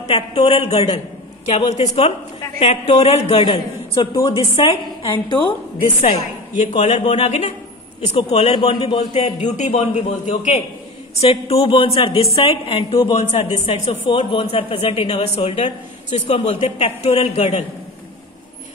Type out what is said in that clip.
Pectoral girdle. क्या बोलते हैं इसको हम? Pectoral girdle. So two this side and two this side. ये कॉलर बोन आ गई ना, इसको कॉलर बोन भी बोलते हैं, ब्यूटी बोन भी बोलते हैं। Okay, so two bones are this side and two bones are this side, so four bones are present in our shoulder. So इसको हम बोलते हैं पेक्टोरल गर्डल।